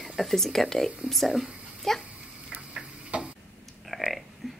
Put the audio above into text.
A physique update. So yeah. All right.